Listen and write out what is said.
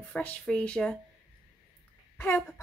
Fresh freesia, pale